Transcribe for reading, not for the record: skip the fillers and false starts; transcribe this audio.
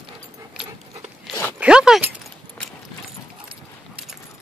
Come on.